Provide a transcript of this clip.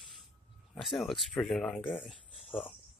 I think it looks pretty darn good. So.